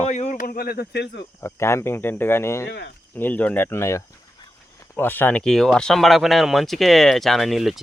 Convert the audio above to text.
ఎవరు కొనుక్కోలేదో తెలుసు. Camping tent కానీ నీళ్ళు చూడండి ఎట్టున్నాయో. వర్షానికి, వర్షం పడకపోయినా కానీ మంచుకే చాలా నీళ్ళు వచ్చింది.